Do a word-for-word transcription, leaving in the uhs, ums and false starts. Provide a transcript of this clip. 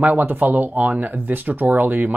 Might want to follow on this tutorial. You might